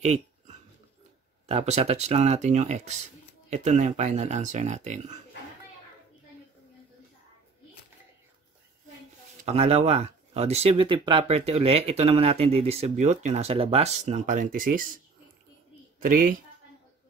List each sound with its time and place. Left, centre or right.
0.0 s a sound: right
1.5 s speech: right
9.4 s speech: right
16.0 s speech: right